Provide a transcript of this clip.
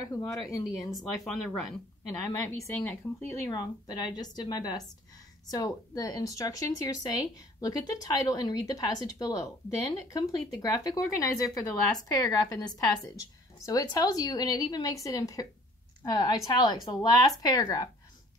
Tarahumara Indians, Life on the Run. And I might be saying that completely wrong, but I just did my best. So the instructions here say, look at the title and read the passage below. Then complete the graphic organizer for the last paragraph in this passage. So it tells you, and it even makes it in italics, the last paragraph.